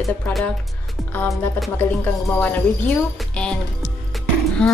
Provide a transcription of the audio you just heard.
The product. Dapat magaling kang gumawa ng review and